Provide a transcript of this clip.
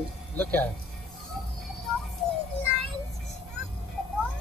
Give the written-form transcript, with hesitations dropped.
Look at him.